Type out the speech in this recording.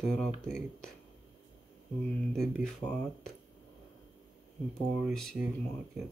Update, debifat, import, receive, market.